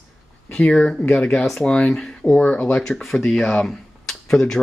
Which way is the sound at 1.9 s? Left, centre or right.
Centre.